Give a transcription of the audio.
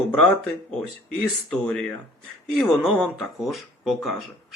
Обрати ось історія. І воно вам також покаже.